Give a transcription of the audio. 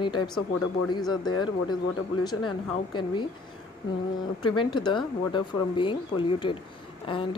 Types of water bodies are there, what is water pollution, and how can we prevent the water from being polluted. And